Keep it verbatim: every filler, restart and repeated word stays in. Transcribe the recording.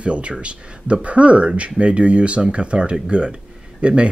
Filters. The purge may do you some cathartic good. It may.